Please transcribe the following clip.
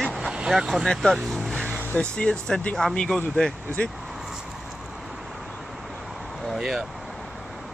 They are connected. They see it sending army go today. You see? Oh yeah.